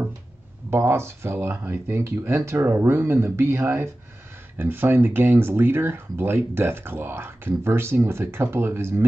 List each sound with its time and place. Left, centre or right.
0.7 s speech: right